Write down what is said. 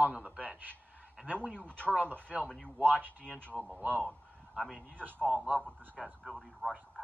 On the bench. And then when you turn on the film and you watch DeAngelo Malone, I mean, you just fall in love with this guy's ability to rush the